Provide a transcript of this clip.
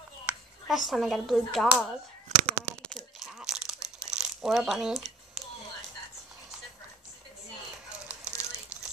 Last time I got a blue dog. Now I have a pink cat. Or a bunny.